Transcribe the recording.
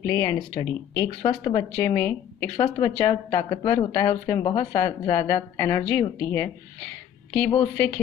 Play and study. एक स्वस्थ बच्चा ताकतवर होता है, उसके में बहुत ज़्यादा एनर्जी होती है कि वो उससे।